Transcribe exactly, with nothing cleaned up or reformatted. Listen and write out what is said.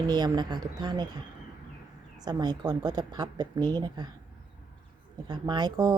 เนียมนะคะ ทุกท่านเลยค่ะ สมัยก่อนก็จะพับแบบนี้นะคะ นะคะ ไม้ก็